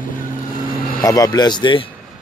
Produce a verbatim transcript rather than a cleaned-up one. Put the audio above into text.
Have a blessed day.